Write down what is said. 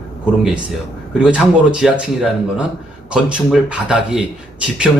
그런 게 있어요. 그리고 참고로 지하층이라는 거는 건축물 바닥이 지표면